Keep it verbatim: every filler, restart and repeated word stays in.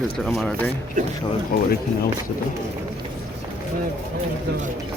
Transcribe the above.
যারা মারা যায় সবাই কবর এখানে অবস্থিত।